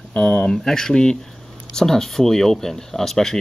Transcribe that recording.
Actually, sometimes fully opened, especially